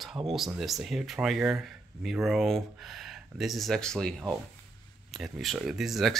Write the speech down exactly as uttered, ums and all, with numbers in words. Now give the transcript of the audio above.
Towels, and there's the hair dryer, mirror. This is actually, oh, let me show you. This is actually